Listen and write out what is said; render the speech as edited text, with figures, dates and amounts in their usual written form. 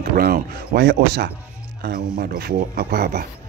Brown wayɛ ɔsa a wɔma adɔfoɔ akɔ aba.